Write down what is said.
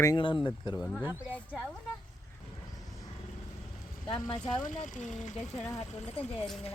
રીંગણા નથી કરવાનું. આપણે આજ જાવું ને ગામમાં જાવું ને તે બે જણા હાટું લેતા જાય રીંગણા.